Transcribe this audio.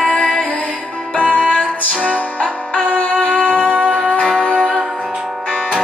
빠져.